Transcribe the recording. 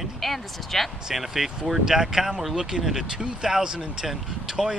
And this is Jen. SantaFeFord.com. We're looking at a 2010 Toyota.